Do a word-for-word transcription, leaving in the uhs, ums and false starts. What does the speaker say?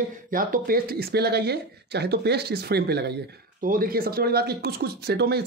या तो पेस्ट इस पर लगाइए, चाहे तो पेस्ट इस फ्रेम पे लगाइए। तो देखिए सबसे बड़ी बात कि कुछ कुछ सेटों में।